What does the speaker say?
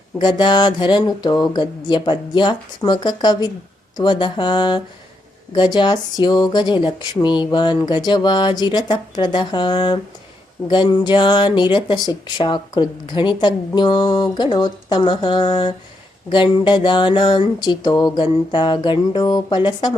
गदाधरनुतो गद्यपद्यात्मककवित्वदः। गजास्यो गजलक्ष्मीवान् गजवाजिरथप्रदः। गञ्जानिरतशिक्षाकृद्गणितज्ञो गणोत्तमः। गण्डदानाञ्चितो गन्ता गण्डोपलसम।